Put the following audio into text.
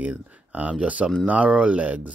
Just some narrow legs.